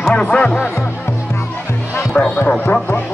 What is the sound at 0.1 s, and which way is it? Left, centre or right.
Speech, centre.